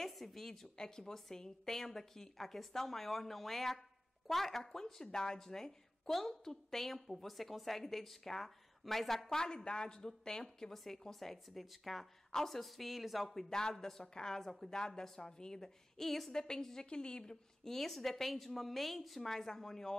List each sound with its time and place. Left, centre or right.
0.0 s a woman's voice: centre; by 17.4 s left
17.6 s a woman's voice: centre